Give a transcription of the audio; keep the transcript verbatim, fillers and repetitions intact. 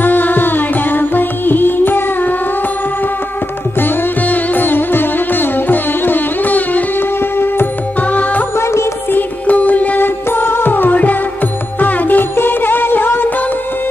ఆడవయ్యా. ఆమని సిగ్గుల తోడ అది తెరలోనున్న.